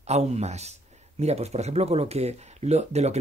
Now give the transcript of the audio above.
Aún más. Mira, pues por ejemplo, de lo que